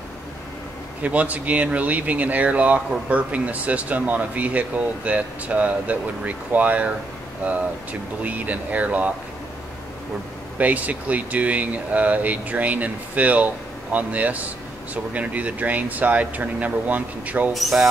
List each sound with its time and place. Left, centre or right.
1.0 s speech: centre
8.2 s speech: centre
10.6 s speech: centre
17.6 s speech: centre